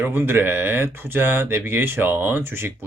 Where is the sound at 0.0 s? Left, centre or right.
Right.